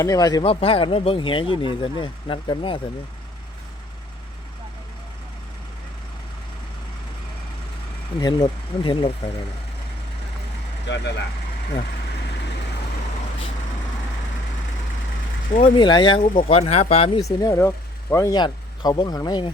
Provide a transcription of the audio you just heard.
อันนี้ว่าสิมาพากันมาเบิ่งแหอยู่นี่ซั่นนี่นัดกันมาซั่นนี่ มันเห็นรถข่อยแล้วล่ะ จอดแล้วล่ะ โอ้ยมีหลายอย่างอุปกรณ์หาปลามีซุแนวเดี๋ยวขออนุญาตเข้าเบิ่งข้างในนะ